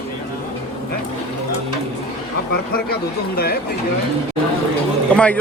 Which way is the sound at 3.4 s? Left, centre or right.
Left.